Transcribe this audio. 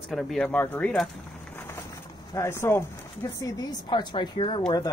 It's going to be a margarita. All right, so you can see these parts right here where the